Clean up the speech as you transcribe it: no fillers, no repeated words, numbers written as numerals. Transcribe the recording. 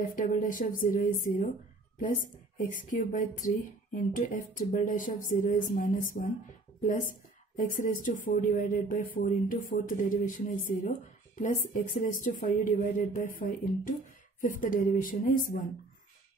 F double dash of 0 is 0 plus x cube by 3 into f triple dash of 0 is minus 1 plus x raised to 4 divided by 4 into fourth derivation is 0 plus x raised to 5 divided by 5 into fifth derivation is 1.